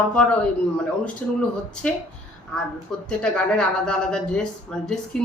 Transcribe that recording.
পরপর ওই মানে অনুষ্ঠানগুলো হচ্ছে, আর প্রত্যেকটা গানের আলাদা আলাদা ড্রেস, মানে ড্রেস।